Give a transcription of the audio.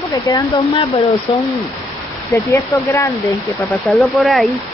Porque quedan dos más, pero son de tiestos grandes, que para pasarlo por ahí.